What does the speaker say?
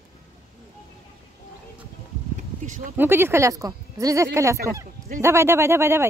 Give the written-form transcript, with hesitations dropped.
Ну-ка иди в коляску. Залезай в коляску. Давай, давай, давай, давай.